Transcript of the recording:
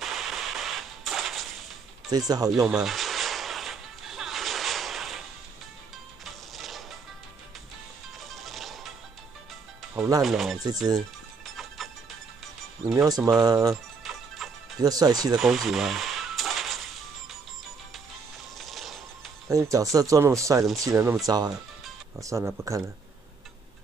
这只好用吗？好烂哦，这只。你没有什么比较帅气的攻击吗？那你角色做那么帅，怎么技能那么糟啊？好，算了，不看了。